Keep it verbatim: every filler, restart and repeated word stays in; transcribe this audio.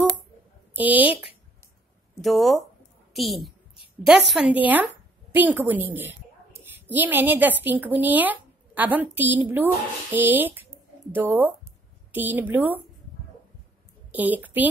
एक, दो, तीन, दस फंदे हम पिंक बुनेंगे। ये मैंने दस पिंक बुने हैं। अब हम तीन ब्लू, एक, दो, तीन ब्लू, एक पिंक।